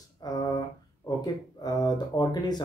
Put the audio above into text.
Okay, the organism.